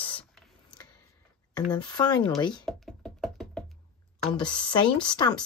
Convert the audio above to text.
And then finally, on the same stamp